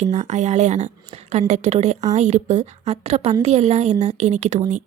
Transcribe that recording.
അയാളെയാണ്. കണ്ടക്ടറുടെ ആ ഇരിപ്പ് അത്ര പന്തിയല്ല എന്ന് എനിക്ക് തോന്നി.